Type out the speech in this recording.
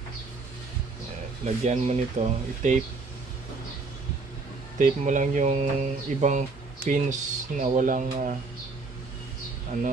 Lagyan mo nito, i-tape. Tape mo lang yung ibang pins na walang ano.